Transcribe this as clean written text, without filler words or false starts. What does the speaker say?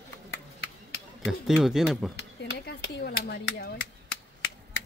Castigo tiene, pues. Tiene castigo la María hoy.